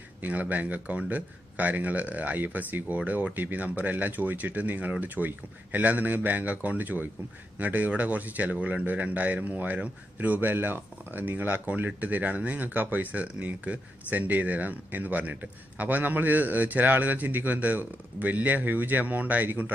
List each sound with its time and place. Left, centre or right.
0.2 s a man's voice: right